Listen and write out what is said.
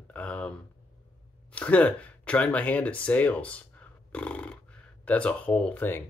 Trying my hand at sales. That's a whole thing.